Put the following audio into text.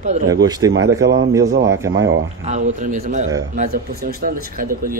Padrão. Eu gostei mais daquela mesa lá, que é maior. A outra mesa é maior. É. Mas é por ser um standard, cada